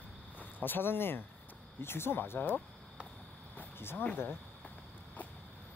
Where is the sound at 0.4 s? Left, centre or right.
Left.